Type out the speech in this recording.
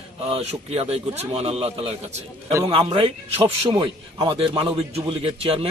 শুকরিয়া আদায় করছি মহান আল্লাহ তাআলার কাছে। এবং আমরাই সবসময় আমাদের মানবিক যুবলীগের চেয়ারম্যান।